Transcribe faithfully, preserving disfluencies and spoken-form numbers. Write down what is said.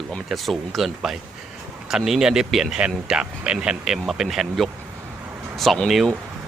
ว่ามันจะสูงเกินไป คันนี้เนี่ยได้เปลี่ยนแฮนด์จากเป็นแฮนด์ M มาเป็นแฮนด์ยก สอง นิ้ว